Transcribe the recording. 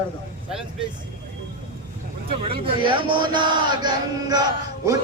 Yamuna Ganga.